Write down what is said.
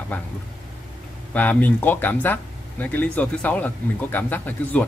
Vàng luôn. Và mình có cảm giác, cái lý do thứ sáu là mình có cảm giác là cái ruột.